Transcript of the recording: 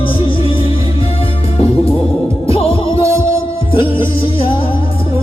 부모 통곡 들리지 않던.